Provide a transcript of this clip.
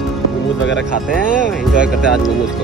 मोमोज वगैरह खाते हैं, एंजॉय करते हैं आज मोमोज को।